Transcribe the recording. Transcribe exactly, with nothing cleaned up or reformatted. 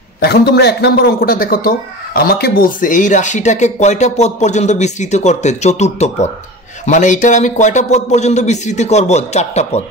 এখন তোমরা এক নম্বর অঙ্কটা দেখো তো, আমাকে বলছে এই রাশিটাকে কয়টা পদ পর্যন্ত বিস্তৃত করতে, চতুর্থ পদ। মানে এটার আমি কয়টা পদ পর্যন্ত বিস্তৃতি করব, চারটা পদ।